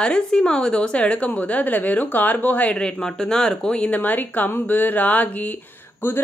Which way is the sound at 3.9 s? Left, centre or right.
Left.